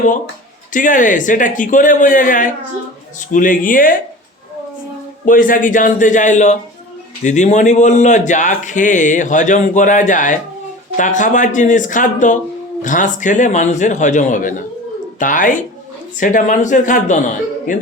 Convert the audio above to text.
ঠিক আছে, সেটা কি করে বোঝা যায়? স্কুলে গিয়ে বৈশাখী জানতে চাইল। দিদিমণি বলল, যা খেয়ে হজম করা যায় তা খাবার জিনিস, খাদ্য। ঘাস খেলে মানুষের হজম হবে না, তাই সেটা মানুষের খাদ্য নয়। কিন্তু।